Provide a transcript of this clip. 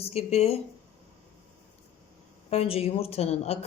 Gibi önce yumurtanın akı.